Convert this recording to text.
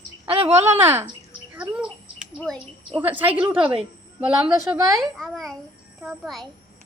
আরে বলো না। ওখানে সাইকেল উঠাবে, বলো আমরা সবাই। সবাই।